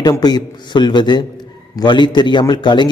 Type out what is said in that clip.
போய் சொல்வது? வழி தெரியாமல் கலங்கி.